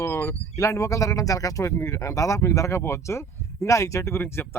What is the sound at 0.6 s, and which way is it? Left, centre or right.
Speech, left.